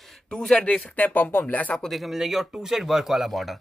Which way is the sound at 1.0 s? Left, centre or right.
Left.